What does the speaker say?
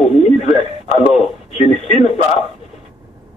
Commise, alors je ne signe pas.